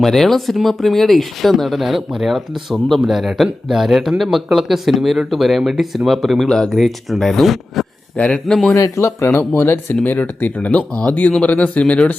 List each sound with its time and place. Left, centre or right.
0.0 s speech: centre
8.1 s a man's voice: centre
8.7 s speech: left; by 12.1 s centre